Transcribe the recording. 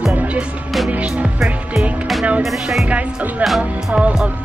Just finished thrifting and now I'm going to show you guys a little haul of